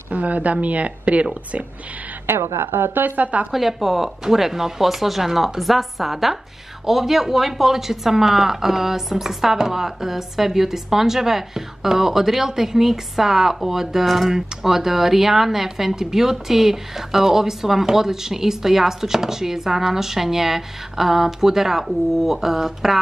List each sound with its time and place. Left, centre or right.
0.1 s speech: right
2.6 s a woman's voice: right
3.5 s speech: centre